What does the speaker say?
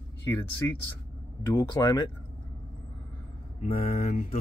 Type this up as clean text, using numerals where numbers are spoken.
Heated seats, dual climate, and then